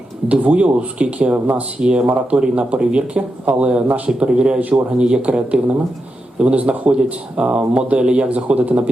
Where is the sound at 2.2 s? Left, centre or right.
Right.